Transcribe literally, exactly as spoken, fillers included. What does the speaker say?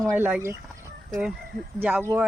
সময় লাগে। তো যাবো।